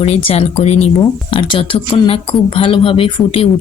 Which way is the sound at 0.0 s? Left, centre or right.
Left.